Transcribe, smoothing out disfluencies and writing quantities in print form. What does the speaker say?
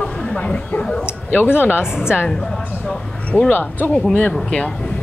여기서 last 잔. 몰라. 조금 고민해 볼게요.